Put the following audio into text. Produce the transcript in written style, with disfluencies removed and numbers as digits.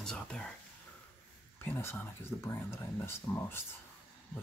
Out there. Panasonic is the brand that I miss the most.